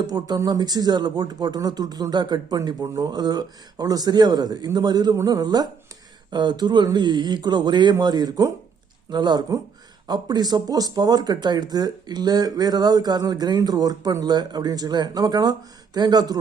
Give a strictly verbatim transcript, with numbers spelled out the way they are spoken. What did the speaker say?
போட்டோம்னா மிக்சி ஜாரில் போட்டு போட்டோம்னா துண்டு துண்டாக கட் பண்ணி போடணும், அது அவ்வளோ சரியாக வராது. இந்த மாதிரி இதில் போனால் நல்லா துருவல் வந்து ஈக்குவலாக ஒரே மாதிரி இருக்கும், நல்லாயிருக்கும். அப்படி suppose power cut ஆகிடுது, இல்லை வேறு ஏதாவது காரணம் கிரைண்டர் ஒர்க் பண்ணல அப்படின்னு வச்சுங்களேன், நமக்கான தேங்காய் துருவல்.